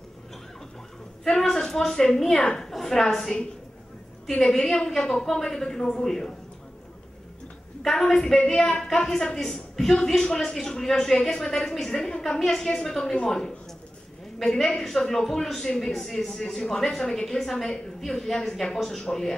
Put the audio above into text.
Θέλω να σας πω σε μία φράση την εμπειρία μου για το κόμμα και το κοινοβούλιο. Κάναμε στην παιδεία κάποιες από τις πιο δύσκολες και συγκλουσιακές μεταρρυθμίσεις. Δεν είχαν καμία σχέση με το μνημόνιο. Με την Έλλη Χριστοδουλοπούλου συγχωνεύσαμε και κλείσαμε 2.200 σχολεία.